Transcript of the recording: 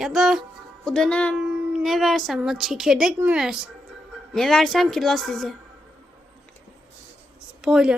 Ya da bu dönem ne versem la, çekirdek mi versem? Ne versem ki la size? Spoiler.